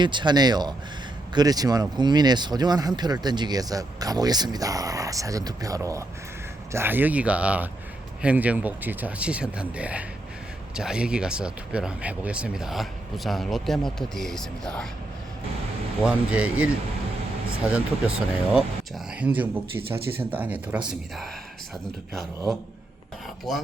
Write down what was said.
차네요. 그렇지만 국민의 소중한 한 표를 던지기 위해서 가보겠습니다. 사전투표하러. 자, 여기가 행정복지자치센터인데, 자, 여기 가서 투표를 한번 해보겠습니다. 부산 롯데마트 뒤에 있습니다. 부암 제1 사전투표소네요. 자, 행정복지자치센터 안에 들어왔습니다. 사전투표하러. 부암.